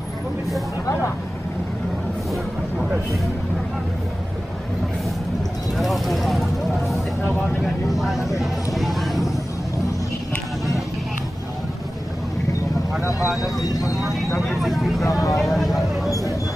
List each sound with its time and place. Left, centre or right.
2.8 s speech: centre
5.8 s speech: centre
7.6 s vehicle: centre
13.7 s speech: left
14.6 s speech: centre
15.0 s speech: left
15.3 s vehicle: centre